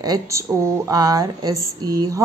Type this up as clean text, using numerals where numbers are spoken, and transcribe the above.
HORSE.